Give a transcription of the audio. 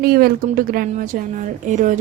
Welcome to grandma channel. ఈరోజు